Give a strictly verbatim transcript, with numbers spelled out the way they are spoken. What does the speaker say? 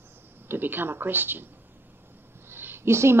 to become a Christian. You see,